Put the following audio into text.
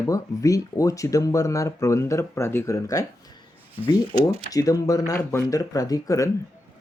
VO Chidambaranar बंदर प्राधिकरण. काय? VO Chidambaranar बंदर प्राधिकरण.